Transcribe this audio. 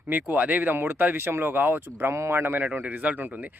మీకు అదేవిధంగా ముడతల విషయంలో కావచ్చు, బ్రహ్మాండమైనటువంటి రిజల్ట్ ఉంటుంది.